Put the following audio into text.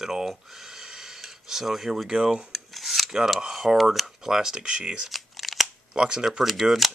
At all. So here we go. It's got a hard plastic sheath. Locks in there pretty good.